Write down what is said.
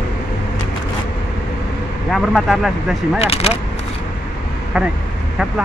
Yana bir marta aralashib tashlayman, yaxshilab. Qarang, kartalar.